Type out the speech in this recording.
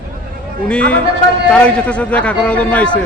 উনি তারেক জিয়ার সাথে দেখা করার জন্য আইছে।